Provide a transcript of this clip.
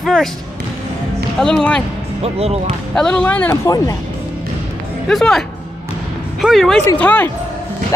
First. That little line. What little line? That little line that I'm pointing at. This one. Hurry, you're wasting time.